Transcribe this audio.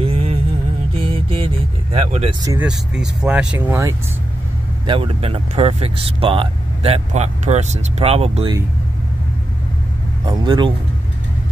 That would have, see this, these flashing lights? That would have been a perfect spot. That person's probably a little